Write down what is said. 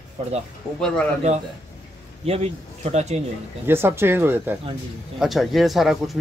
पर्दा। ऊपर वाला नहीं होता है। ये भी छोटा चेंज हो जाता है। ये सब चेंज हो जाता है। हाँ जी। अच्छा, ये सारा कुछ।